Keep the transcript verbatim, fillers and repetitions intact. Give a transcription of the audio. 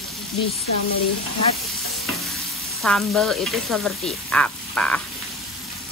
Bisa melihat sambal itu seperti apa.